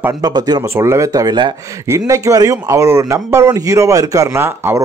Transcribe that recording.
பண்பை பற்றியும் நம்ம சொல்லவே தேவையில்லை. இன்னைக்கு வரையும் அவர் ஒரு நம்பர் 1 ஹீரோவாக இருக்காருன்னா அவர்.